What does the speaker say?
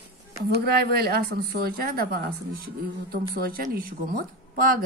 وٕگراے وٲلۍ آسَن سونٛچان، دَپان آسَن، تِم سونٛچان، یہِ چھُ گوٚمُت پاگل۔